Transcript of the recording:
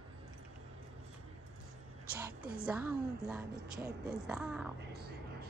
Check this out. Love it. Check this out.